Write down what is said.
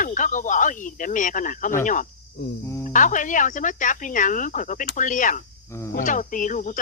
เขาก็บ่เอาอีกแต่แม่เขาน่ะ เขาบ่ยอม เอา ข่อยเลี้ยง สิมาจับเฮ็ดหยัง ข่อยก็เป็นคนเลี้ยง หมู่เจ้าตีลูกหมู่เจ